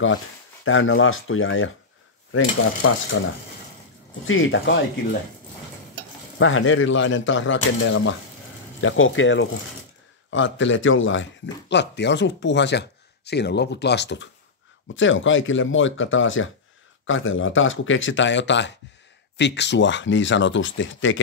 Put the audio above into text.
Täynnä lastuja ja renkaat paskana. Mut siitä kaikille. Vähän erilainen taas rakennelma ja kokeilu, kun ajattelee, että jollain lattia on suht puhas ja siinä on loput lastut. Mut se on kaikille moikka taas ja katsellaan taas, kun keksitään jotain fiksua niin sanotusti tekemään.